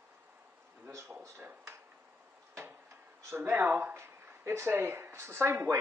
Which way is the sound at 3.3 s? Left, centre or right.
Right.